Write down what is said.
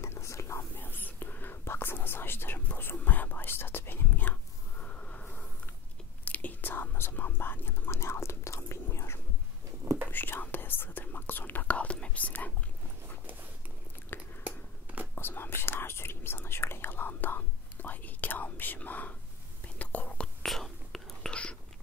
Neden hazırlanmıyorsun? Baksana saçlarım bozulmaya başladı benim ya. İyi tamam o zaman ben yanıma ne aldım tam bilmiyorum. Şu çantaya sığdırmak zorunda kaldım hepsini. O zaman bir şeyler süreyim sana şöyle yalandan. Ay iyi ki almışım ha. Beni de korkuttun. Dur.